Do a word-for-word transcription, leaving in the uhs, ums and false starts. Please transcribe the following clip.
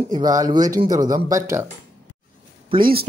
Evaluating the rhythm better. Please.